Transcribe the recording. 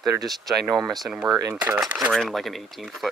that are just ginormous, and we're in like an 18-foot.